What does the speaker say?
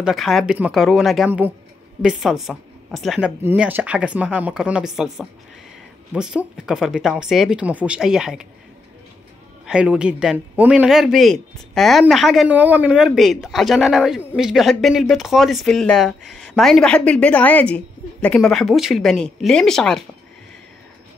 حبه مكرونه جنبه بالصلصه، أصل إحنا بنعشق حاجة اسمها مكرونه بالصلصه. بصوا الكفر بتاعه ثابت وما فيهوش اي حاجة، حلو جدا ومن غير بيض. اهم حاجة ان هو من غير بيض، عشان أنا مش بيحبني البيض خالص مع اني بحب البيض عادي، لكن ما بحبهوش في البانيه، ليه مش عارفه.